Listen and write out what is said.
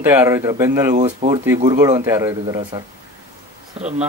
ಅಂತ ಯಾರು ಇದ್ರ ಬೆನ್ನೆಲುಬು, ಸ್ಫೂರ್ತಿ, ಗುರುಗಳು ಅಂತ ಯಾರು ಇದ್ದಾರಾ ಸರ್? ಸರ್.